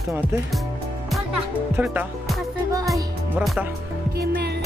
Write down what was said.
ちょっと待って。取れた。取れた。あ、すごい。もらった。決め。